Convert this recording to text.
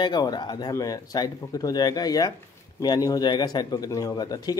और आधा में साइड पॉकेट हो जाएगा या मियानी हो जाएगा, साइड पॉकेट नहीं होगा तो ठीक।